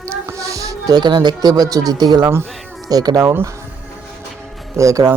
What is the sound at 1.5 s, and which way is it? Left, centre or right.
Speech, right.